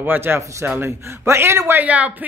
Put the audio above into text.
Watch out for Charlene. But anyway, y'all,